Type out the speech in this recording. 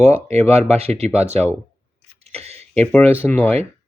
এবার বাঁশিটি বাজাও। এরপর রয়েছে 9।